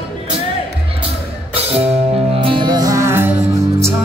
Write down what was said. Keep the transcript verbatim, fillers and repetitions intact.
Never had time.